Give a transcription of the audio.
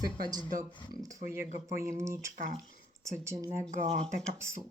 Sypać do Twojego pojemniczka codziennego te kapsułki.